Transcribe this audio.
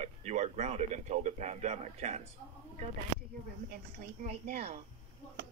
You are grounded until the pandemic ends. Go back to your room and sleep right now.